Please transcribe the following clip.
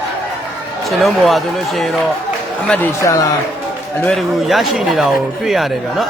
ချစ်လုံးပေါ်ဟာဆိုလို့ရှိရင်တော့အမှတ်တွေရှာလာအလွယ်တကူရရှိနေတာကိုတွေ့ရတယ်ဗျာနော်။